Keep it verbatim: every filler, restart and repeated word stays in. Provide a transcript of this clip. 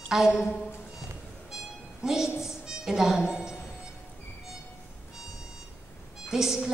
Ein Nichts in der Hand. Display.